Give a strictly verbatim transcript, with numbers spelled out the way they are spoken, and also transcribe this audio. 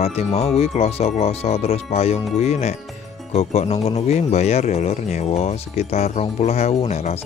Ati mau kuwi kloso-kloso terus payung kuwi nek gogok nang kono kuwi mbayar ya, Lur, nyewa sekitar rong puluh ewu nek ra.